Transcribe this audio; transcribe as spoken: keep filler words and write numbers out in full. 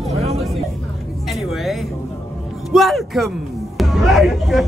Anyway, welcome!